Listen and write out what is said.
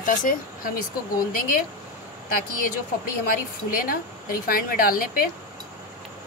से हम इसको गोंद देंगे ताकि ये जो फफड़ी हमारी फूले ना रिफाइंड में डालने पे।